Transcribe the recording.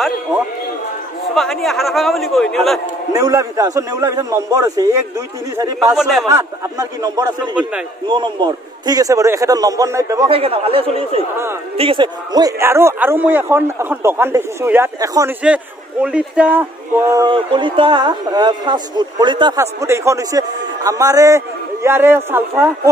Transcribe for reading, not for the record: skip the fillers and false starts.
চুবাখানি হাৰাভাঙা বুলি কয়, নেউলা। নেউলা ভিটা। চ' নেউলা ভিটাৰ নম্বৰ আছে 1 2 3 4 5 6 7। আপোনাৰ কি নম্বৰ আছে নেকি? নাই। ন' নম্বৰ। ঠিক আছে বাৰু, এখেতৰ নম্বৰ নাই। ব্যৱসায় কেনে ভালে চলি আছে? ঠিক আছে। মই আৰু এখন দোকান দেখিছোঁ ইয়াত, এখন হৈছে Kalita fast food. Kalita fast food এইখন হৈছে আমাৰে ইয়াৰে চালফা।